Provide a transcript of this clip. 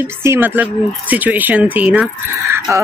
सी मतलब सिचुएशन थी ना।